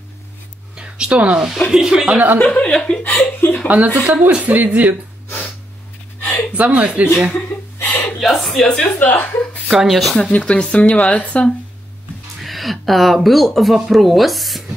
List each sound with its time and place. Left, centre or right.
0.7 s speech: centre
1.5 s speech: centre
2.4 s speech: centre
3.0 s speech: left
3.6 s speech: right
6.5 s speech: centre
7.3 s a sound: left
8.2 s speech: centre
8.6 s speech: centre
9.0 s speech: left
9.7 s speech: centre
10.3 s speech: centre
12.4 s speech: centre